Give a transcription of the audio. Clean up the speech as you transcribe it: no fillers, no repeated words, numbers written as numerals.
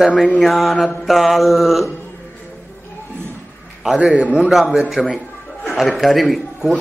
மெஞ்ஞானத்தால். அது மூன்றாம் வேற்றுமை, அது கருவி.